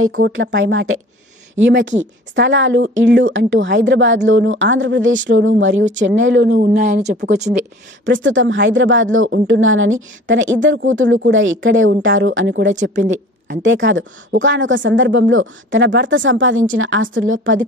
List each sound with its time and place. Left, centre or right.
0.3 s speech: right
6.5 s speech: right
8.0 s speech: right